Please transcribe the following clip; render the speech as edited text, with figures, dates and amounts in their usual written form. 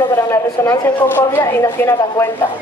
Para una resonancia en Concordia y nos tiene a las vueltas.